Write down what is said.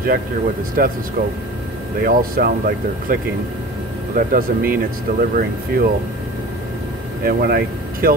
Injector with a stethoscope, they all sound like they're clicking, but that doesn't mean it's delivering fuel. And when I kill